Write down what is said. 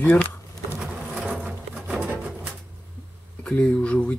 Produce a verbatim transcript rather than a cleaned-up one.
Вверх. Клей уже